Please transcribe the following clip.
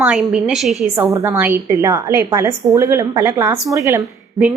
ഭിന്നശേഷി സൗഹൃദമായിട്ടില്ല അല്ലെ? പല സ്കൂളുകളും പല ക്ലാസ് മുറികളും.